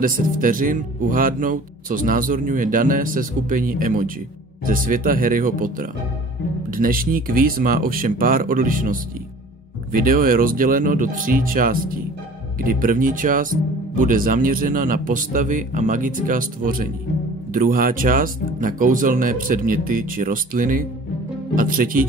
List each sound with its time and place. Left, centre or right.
0.0 s speech: right